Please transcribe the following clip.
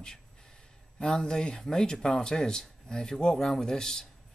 And the major part is, if you walk around with this,